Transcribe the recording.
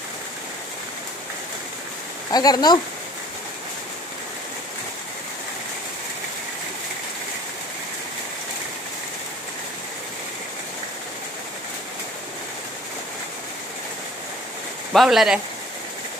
അത് കിടന്നോ. വാ പിള്ളേരെ.